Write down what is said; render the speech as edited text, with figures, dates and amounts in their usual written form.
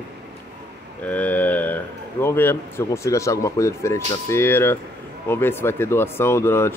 Vamos ver se eu consigo achar alguma coisa diferente na feira. Vamos ver se vai ter doação durante.